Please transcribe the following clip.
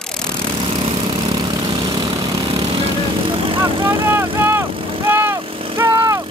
No, no, no, no!